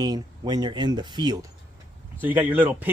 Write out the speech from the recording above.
When you're in the field. So you got your little